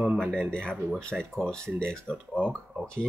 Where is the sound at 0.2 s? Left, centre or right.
Centre.